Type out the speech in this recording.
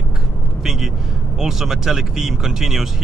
Thingy. Also metallic theme continues.